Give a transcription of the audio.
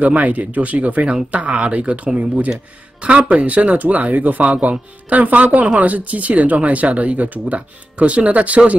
个卖点，就是一个非常大的一个透明部件。它本身呢主打有一个发光，但发光的话呢是机器人状态下的一个主打，可是呢在车型。